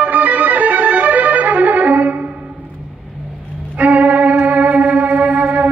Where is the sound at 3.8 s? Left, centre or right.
Right.